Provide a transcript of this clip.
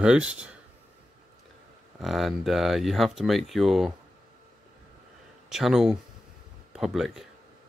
Host, and you have to make your channel public.